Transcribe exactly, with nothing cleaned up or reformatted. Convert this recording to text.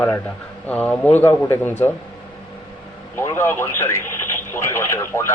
मराठा. अं, मूळ गाव कुठे तुमचं? मूळगाव घोणसरी, कुर्ली घोणसरी, फोंडा.